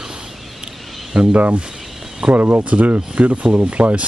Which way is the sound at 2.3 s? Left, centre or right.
Right.